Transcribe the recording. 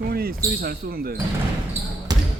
승훈이 쓰리 잘 쏘는데.